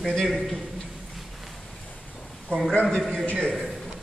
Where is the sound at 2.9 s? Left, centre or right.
Centre.